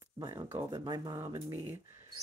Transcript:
my uncle, then my mom and me.